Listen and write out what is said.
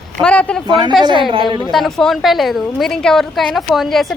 మరి అతను phone pay చేయండి, తను ఫోన్ పే లేదు. మీరు ఇంకెవరికైనా ఫోన్ చేసి.